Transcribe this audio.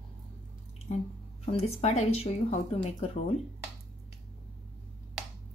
And from this part I will show you how to make a roll.